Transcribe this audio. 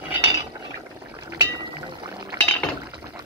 (no speech)